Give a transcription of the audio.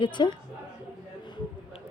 গেছে।